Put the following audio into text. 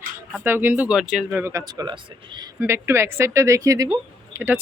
হাতাও কিন্তু গর্জিয়াসভাবে কাজ করা আছে। Back to back সাইডটা দেখিয়ে দিব। এটা।